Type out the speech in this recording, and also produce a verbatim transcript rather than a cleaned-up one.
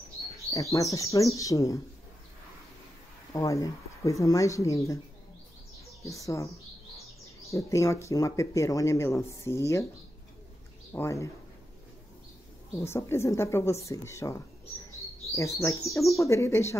É com essas plantinhas. Olha, que coisa mais linda. Pessoal, eu tenho aqui uma peperônia melancia. Olha, eu vou só apresentar pra vocês, ó. Essa daqui, eu não poderia deixar